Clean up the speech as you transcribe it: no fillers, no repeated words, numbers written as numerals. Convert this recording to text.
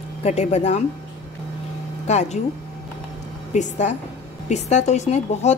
कटे बादाम, काजू, पिस्ता। पिस्ता तो इसमें बहुत।